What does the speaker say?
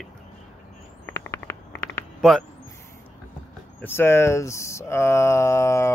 But it says,